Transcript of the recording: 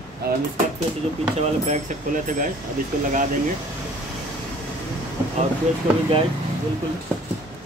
अब हम इसका पेच जो पीछे वाले बैग से खोले थे गाइस, अब इसको लगा देंगे। और पेच को भी गाइस बिल्कुल।